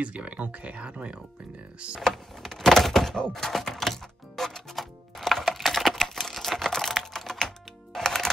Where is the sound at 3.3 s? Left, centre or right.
Centre.